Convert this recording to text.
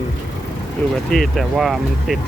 อยู่กับที่แต่ว่ามันติด